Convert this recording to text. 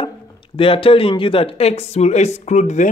They are telling you that X will exclude them.